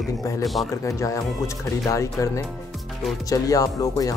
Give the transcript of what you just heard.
दिन पहले बाकरगंज आया हूँ कुछ ख़रीदारी करने, तो चलिए आप लोगों को